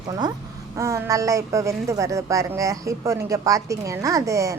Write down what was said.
இருக்கணும். நல்லா இப்போ வெந்து வருது பாருங்கள். இப்போ நீங்கள் பார்த்தீங்கன்னா அது.